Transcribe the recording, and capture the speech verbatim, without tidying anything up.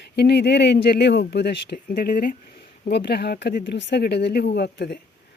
ಇನ್ನು ಇದೇ ರೇಂಜಲ್ಲಿ ಹೋಗ್ಬೋದು ಅಷ್ಟೇ. ಅಂತೇಳಿದರೆ ಗೊಬ್ಬರ ಹಾಕದಿದ್ದರೂ ಸಹ ಗಿಡದಲ್ಲಿ ಹೂವಾಗ್ತದೆ.